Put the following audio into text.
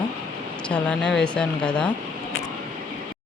చాలానే వేసాను కదా.